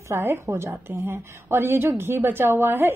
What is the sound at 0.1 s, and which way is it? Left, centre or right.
A woman's voice, right.